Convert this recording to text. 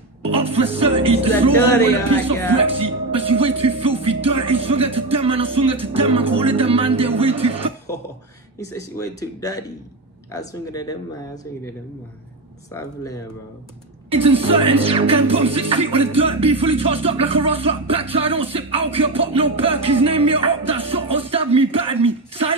Ups were 30, the slow I want a piece of Rexy, but she way too filthy, dirty. Swing it to them man, I swing it to them man, call it them man, they're way too. Oh, he said she way too dirty. I swing it at them man, I swing it at them man. Stop playing, bro. It's uncertain, can put 6 feet on the dirt, be fully charged up like a Ross up back. I don't sip alcohol, pop no perkies, name me up that shot or stab me, battered me. Silent.